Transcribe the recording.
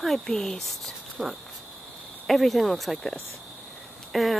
Hi, Beast. Look, everything looks like this.